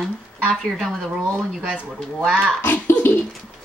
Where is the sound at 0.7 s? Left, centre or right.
Centre.